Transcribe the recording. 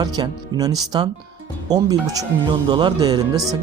Yunanistan 11,5 milyon dolar değerinde sakız.